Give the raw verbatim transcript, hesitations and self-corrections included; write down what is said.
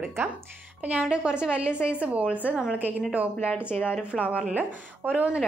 കൊടുക്കാം. അപ്പോൾ ഞാനിവിടെ കുറച്ച് വലിയ സൈസ് ബോൾസ് നമ്മൾ കേക്കിന്റെ ടോപ്പിലായിട്ട് ചെയ്ത ആ ഒരു ഫ്ലവറിൽ ഓരോന്നിലും.